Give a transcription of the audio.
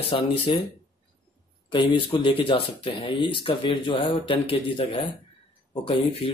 आसानी से कहीं भी इसको लेके जा सकते हैं। ये इसका वेट जो है वो 10 kg तक है, वो कहीं भी फील्ड।